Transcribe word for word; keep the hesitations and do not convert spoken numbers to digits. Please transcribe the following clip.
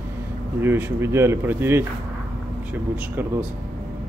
Ее еще в идеале протереть. Вообще будет шикардос.